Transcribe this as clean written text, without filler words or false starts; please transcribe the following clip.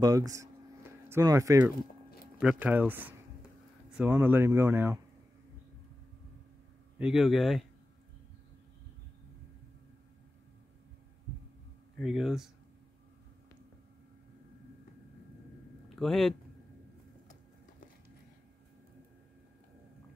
Bugs. It's one of my favorite reptiles, so I'm gonna let him go now. There you go, guy. There he goes. Go ahead.